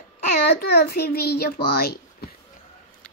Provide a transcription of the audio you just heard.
Ma tu non fai video poi.